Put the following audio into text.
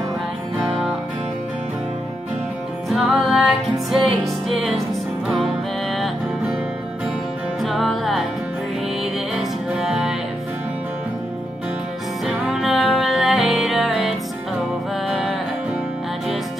Right now. And all I can taste is this moment, and all I can breathe is your life. 'Cause sooner or later it's over. I just